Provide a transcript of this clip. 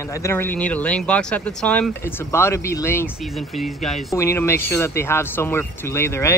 And I didn't really need a laying box at the time. It's about to be laying season for these guys. We need to make sure that they have somewhere to lay their eggs.